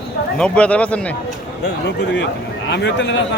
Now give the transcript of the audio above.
90,000 পাচ্ছেন নি? আমি।